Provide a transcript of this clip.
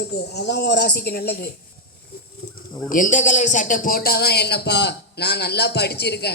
அதான் உன் ராசிக்கு நல்லது. எந்த கலர் சட்டை போட்டாதான் என்னப்பா, நான் நல்லா படிச்சிருக்கேன்.